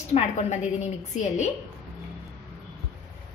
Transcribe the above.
ಮಾಡ್ಕೊಂಡು ಬಂದಿದ್ದೀನಿ ಮಿಕ್ಸಿಯಲ್ಲಿ.